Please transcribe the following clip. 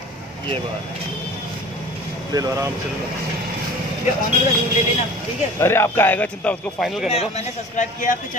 ये बात है, ले लो आराम से ले लो। ले लेना, ठीक है। अरे आपका आएगा, चिंता उसको फाइनल करने दो। मैंने सब्सक्राइब किया आपके।